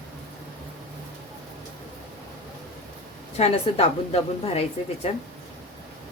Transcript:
छान असं दाबून दाबून भरायचं त्याच्यात.